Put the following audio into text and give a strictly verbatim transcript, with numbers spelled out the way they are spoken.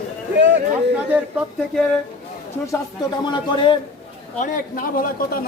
আপনাদের প্রত্যেকের সুস্বাস্থ্য কামনা করে অনেক না বলা কথা।